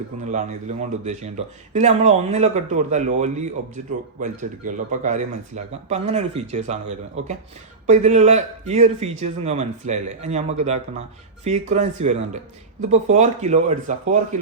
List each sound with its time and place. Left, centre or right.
0.3 s speech: right